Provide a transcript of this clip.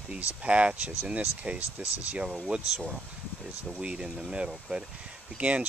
these patches. In this case, this is yellow woodsorrel, is the weed in the middle. But again,